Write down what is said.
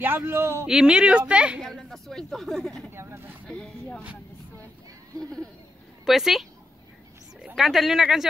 Diablo. Y mire usted. El diablo anda suelto. El diablo anda suelto. Pues sí. Cántenle una canción.